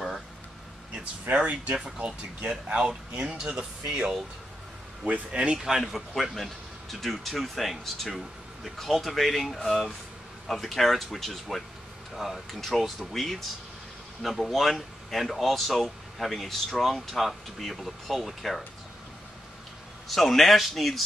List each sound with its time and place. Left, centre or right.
1.3 s speech: right
5.6 s a man's voice: centre
6.1 s speech: centre
20.1 s speech: centre